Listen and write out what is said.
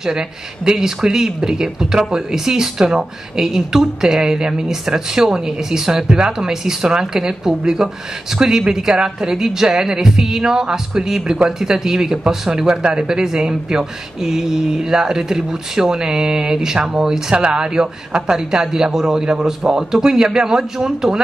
Degli squilibri che purtroppo esistono in tutte le amministrazioni, esistono nel privato ma esistono anche nel pubblico, squilibri di carattere di genere fino a squilibri quantitativi che possono riguardare per esempio la retribuzione, diciamo il salario a parità di lavoro svolto. Quindi abbiamo aggiunto una